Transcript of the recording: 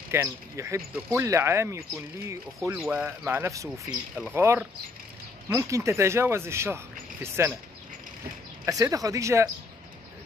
كان يحب كل عام يكون ليه خلوة مع نفسه في الغار، ممكن تتجاوز الشهر في السنة. السيدة خديجة.